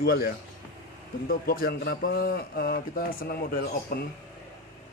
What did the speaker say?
Jual ya. Bentuk box yang kenapa kita senang model open.